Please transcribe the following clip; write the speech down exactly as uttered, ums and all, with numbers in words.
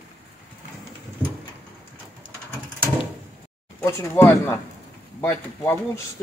Очень важно баки плавучести.